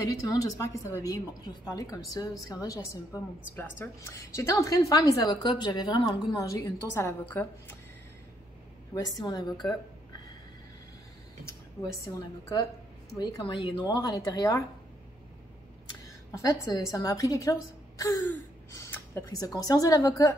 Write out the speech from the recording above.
Salut tout le monde, j'espère que ça va bien. Bon, je vais vous parler comme ça, parce qu'en vrai, j'assume pas mon petit plaster. J'étais en train de faire mes avocats, puis j'avais vraiment le goût de manger une toast à l'avocat. Voici mon avocat. Voici mon avocat. Vous voyez comment il est noir à l'intérieur? En fait, ça m'a appris quelque chose. La prise de conscience de l'avocat.